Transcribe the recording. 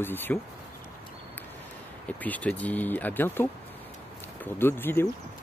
Position. Et puis je te dis à bientôt pour d'autres vidéos.